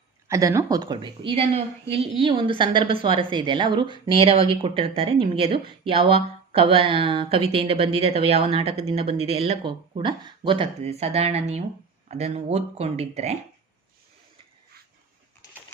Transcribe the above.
ಅದನ್ನು ಓದ್ಕೊಳ್ಬೇಕು. ಇದನ್ನು ಇಲ್ಲಿ ಈ ಒಂದು ಸಂದರ್ಭ ಸ್ವಾರಸ್ಯ ಇದೆಯಲ್ಲ, ಅವರು ನೇರವಾಗಿ ಕೊಟ್ಟಿರ್ತಾರೆ. ನಿಮಗೆ ಅದು ಯಾವ ಕವಿತೆಯಿಂದ ಬಂದಿದೆ ಅಥವಾ ಯಾವ ನಾಟಕದಿಂದ ಬಂದಿದೆ ಎಲ್ಲ ಕೂಡ ಗೊತ್ತಾಗ್ತದೆ, ಸಾಧಾರಣ ನೀವು ಅದನ್ನು ಓದ್ಕೊಂಡಿದ್ದರೆ.